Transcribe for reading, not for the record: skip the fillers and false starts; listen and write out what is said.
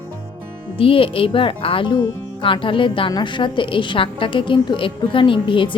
দিয়ে এইবার আলু কাঁঠালের দানার সাথে এই শাকটাকে কিন্তু একটুখানি ভেজে।